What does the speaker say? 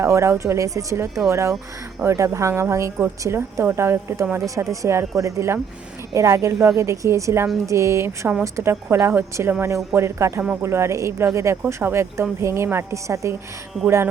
ওরাও চলে এসেছিলো, তো ওরাও ওটা ভাঙাভাঙি করছিল, তো ওটাও একটু তোমাদের সাথে শেয়ার করে দিলাম। এর আগের ব্লগে দেখিয়েছিলাম যে সমস্তটা খোলা হচ্ছিল, মানে উপরের কাঠামোগুলো, আর এই ব্লগে দেখো সব একদম ভেঙে মাটির সাথে গুঁড়ানো।